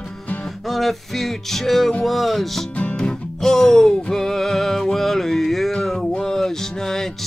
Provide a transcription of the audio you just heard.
Well, the future was over. Well, the year was 19.